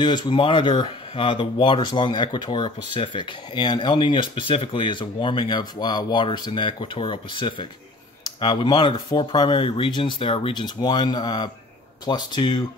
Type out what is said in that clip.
Do is we monitor the waters along the equatorial Pacific, and El Nino specifically is a warming of waters in the equatorial Pacific. We monitor four primary regions. There are regions 1, +2,